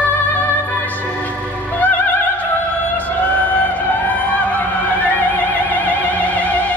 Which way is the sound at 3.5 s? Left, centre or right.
Left.